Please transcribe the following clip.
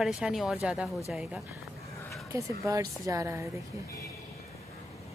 परेशानी और ज़्यादा हो जाएगा। कैसे बर्ड्स जा रहा है देखिए।